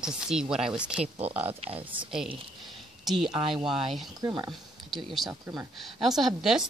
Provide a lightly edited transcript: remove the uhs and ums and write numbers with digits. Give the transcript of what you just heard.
To see what I was capable of as a DIY groomer, do-it-yourself groomer. I also have this.